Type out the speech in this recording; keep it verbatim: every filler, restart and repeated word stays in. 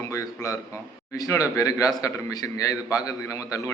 ரொம்ப யூஸ்ஃபுல்லாக இருக்கும். மிஷினோட பேர் கிராஸ் கட்டர் மிஷினுங்க. இது பார்க்கறதுக்கு நம்ம தள்ளுவண்டி.